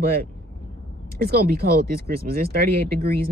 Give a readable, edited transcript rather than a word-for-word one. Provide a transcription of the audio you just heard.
But it's gonna be cold this Christmas. It's 38 degrees.